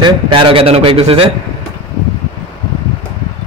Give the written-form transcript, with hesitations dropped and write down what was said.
प्यार हो गया दोनों को एक दूसरे से।